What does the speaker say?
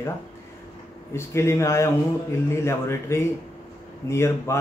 इसके लिए मैं आया हूँ इल्ली लेबोरेटरी नियर।